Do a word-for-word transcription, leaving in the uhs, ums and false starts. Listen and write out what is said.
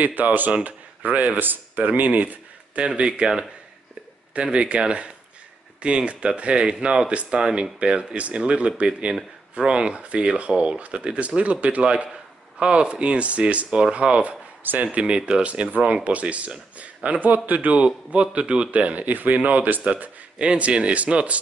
thousand revs per minute, then we can then we can think that, hey, now this timing belt is in little bit in wrong feel hole, that it is a little bit like half inches or half centimeters in wrong position. And what to do what to do then if we notice that engine is not